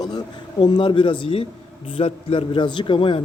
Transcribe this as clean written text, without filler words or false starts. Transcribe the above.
Onlar biraz iyi. Düzelttiler birazcık ama yani.